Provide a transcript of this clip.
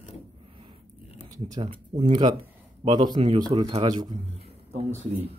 진짜 온갖 맛없는 요소를 다 가지고 있는 떵수리.